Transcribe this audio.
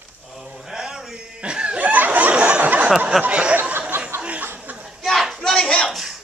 Oh, Harry! God bloody hell!